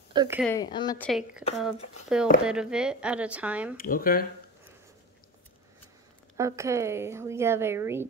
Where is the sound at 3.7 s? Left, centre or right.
Left.